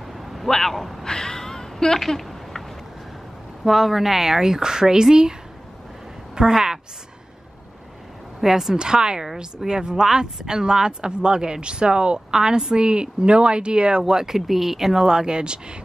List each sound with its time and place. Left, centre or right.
0.1 s vehicle: centre
1.0 s a sound: centre
3.6 s speech: centre
6.3 s a woman's voice: centre
8.4 s a woman's voice: centre
8.7 s a woman's voice: centre